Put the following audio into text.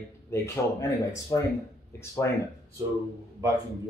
they killed him. Anyway, explain it. So back in the